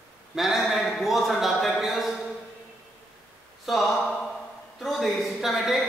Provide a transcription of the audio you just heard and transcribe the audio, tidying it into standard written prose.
Management goals and objectives. So, through the systematic